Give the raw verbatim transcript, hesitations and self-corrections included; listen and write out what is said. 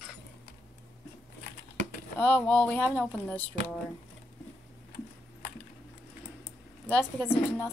Oh, well, we haven't opened this drawer. That's because there's nothing.